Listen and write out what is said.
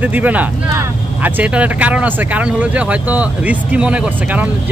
দিবে না? আচ্ছা, এটার একটা কারণ আছে। কারণ হলো যে হয়তো রিস্কি মনে করছে, কারণ।